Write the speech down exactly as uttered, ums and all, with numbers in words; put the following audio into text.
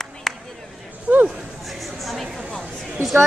Woo. He's got.